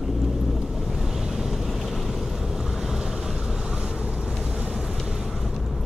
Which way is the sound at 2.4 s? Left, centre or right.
Centre.